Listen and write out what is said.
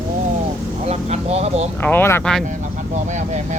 โอ้เอาหลักพันพอครับผม อ๋อหลักพัน หลักพันพอไม่เอาแพงไม่